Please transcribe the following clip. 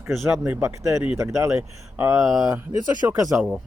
Żadnych bakterii i tak dalej. I co się okazało?